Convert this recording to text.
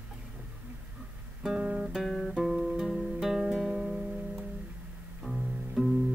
(no speech)